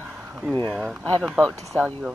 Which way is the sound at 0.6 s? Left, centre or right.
Centre.